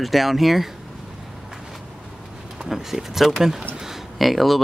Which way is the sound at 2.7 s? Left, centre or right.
Centre.